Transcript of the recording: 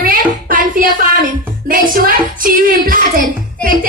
Rain, pan for your farming. Make sure tree ring planted. Take.